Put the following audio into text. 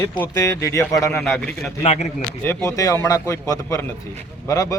એ પોતે ડેડિયાપાડાના નાગરિક નથી. નાગરિક નથી. એ પોતે હમણાં કોઈ પદ પર નથી, બરાબર.